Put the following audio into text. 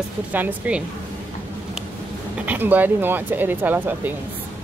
Put it on the screen. But I didn't want to edit a lot of things.